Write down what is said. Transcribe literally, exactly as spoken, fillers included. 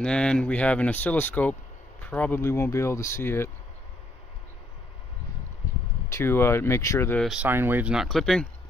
And then we have an oscilloscope, probably won't be able to see it, to uh, make sure the sine wave's not clipping.